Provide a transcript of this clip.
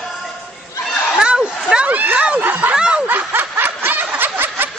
No, no, no, no!